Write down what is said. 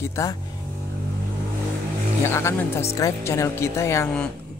Kita yang akan mensubscribe channel kita yang